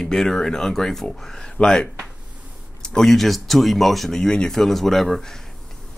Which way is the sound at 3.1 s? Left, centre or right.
Centre.